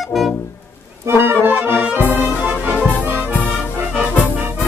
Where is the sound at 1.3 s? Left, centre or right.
Right.